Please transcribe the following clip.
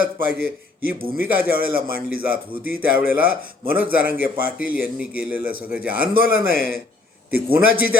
पाहिजे. ही भूमिका ज्या वेळेला मांडली जात होती, त्यावेळेला मनोज जरांगे पाटील यांनी केलेलं सगळं जे आंदोलन आहे ते कुणाची त्या